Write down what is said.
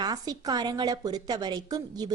ராசிக்காரங்களை பொறுத்த வரைக்கும்.